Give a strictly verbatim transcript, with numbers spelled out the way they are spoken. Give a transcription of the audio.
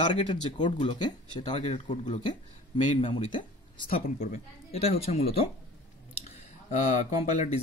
Targeted যে কোডগুলোকে, সেই targeted কোডগুলোকে main মেমোরিতে স্থাপন করবে। এটা হচ্ছে মূলত কম্পাইলার।